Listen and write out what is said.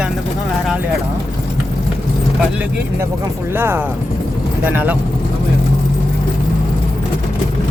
அந்த பக்கம் வேறு ஆள் இடம். கல்லுக்கு இந்த பக்கம் ஃபுல்லாக இந்த நிலம்.